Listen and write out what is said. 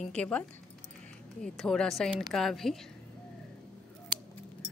के बाद ये थोड़ा सा इनका भी।